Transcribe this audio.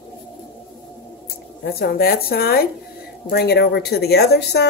That's on that side. Bring it over to the other side.